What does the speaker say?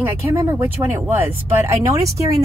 I can't remember which one it was, but I noticed during